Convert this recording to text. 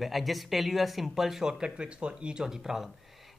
I just tell you a simple shortcut tricks for each of the problem.